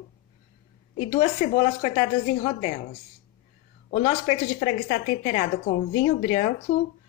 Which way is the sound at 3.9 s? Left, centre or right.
Left.